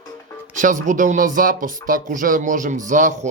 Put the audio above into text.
Зараз буде у нас запуск, так уже можемо заходити.